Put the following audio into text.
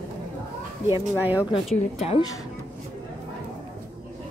Die hebben wij ook natuurlijk thuis.